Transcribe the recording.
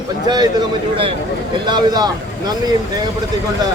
പഞ്ചായത്ത് കമ്മിറ്റിയുടെ എല്ലാവിധ നന്ദിയും രേഖപ്പെടുത്തിക്കൊണ്ട്.